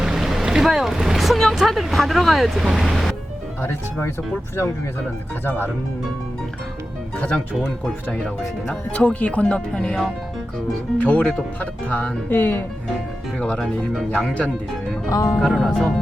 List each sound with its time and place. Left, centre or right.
0.0 s speech: centre
8.9 s speech: left
10.9 s speech: left
13.6 s speech: centre
15.1 s speech: left
15.4 s speech: centre